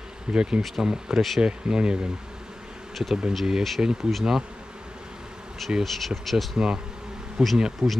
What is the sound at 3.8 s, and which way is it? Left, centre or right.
Speech, right.